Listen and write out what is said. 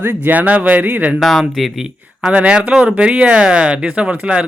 ஜனவரி 2ஆம் தேதி. அந்த நேரத்தில் ஒரு பெரிய டிஸ்டர்பன்ஸ்லாம்.